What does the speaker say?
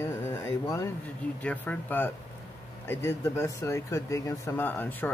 I wanted to do different, but I did the best that I could digging some out on short.